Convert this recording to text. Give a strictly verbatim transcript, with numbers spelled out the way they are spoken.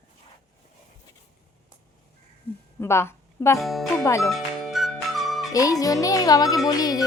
বাহ বাহ, খুব ভালো। এই জন্যেই আমি বাবাকে বলি যে।